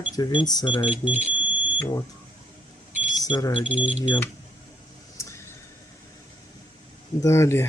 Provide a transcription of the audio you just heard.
Він середній. От. Середній є. Далі.